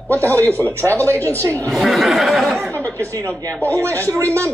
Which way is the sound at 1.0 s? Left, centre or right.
Right.